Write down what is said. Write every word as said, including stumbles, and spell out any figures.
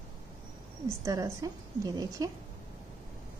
इस तरह से, ये देखिए।